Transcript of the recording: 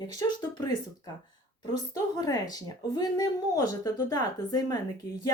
Якщо ж до присудка простого речення ви не можете додати займенники я,